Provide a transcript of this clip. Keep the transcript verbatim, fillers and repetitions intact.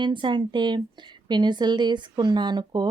అంటే పినుసులు తీసుకున్నాను.